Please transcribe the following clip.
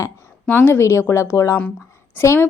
வாங்க வீடியோக்குள்ளே போகலாம். சேமிப்பு.